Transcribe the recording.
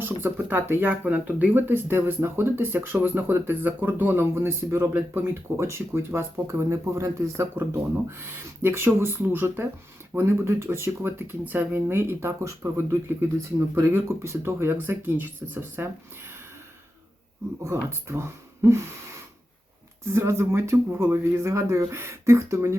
Щоб запитати, як ви на то дивитесь, де ви знаходитесь. Якщо ви знаходитесь за кордоном, вони собі роблять помітку, очікують вас, поки ви не повернетесь за кордону. Якщо ви служите, вони будуть очікувати кінця війни і також проведуть ліквідаційну перевірку після того, як закінчиться це все гадство. Зразу матюк в голові і згадую тих, хто мені.